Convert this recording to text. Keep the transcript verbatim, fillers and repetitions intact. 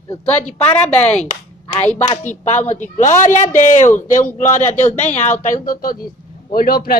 Eu tô de parabéns. Aí bati palma de glória a Deus, deu um glória a Deus bem alto. Aí o doutor disse, olhou pra